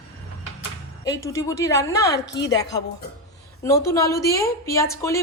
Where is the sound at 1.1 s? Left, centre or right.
Centre.